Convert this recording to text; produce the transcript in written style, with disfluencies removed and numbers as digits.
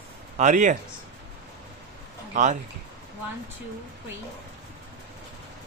आ रही है, आ रही। 1 2 3।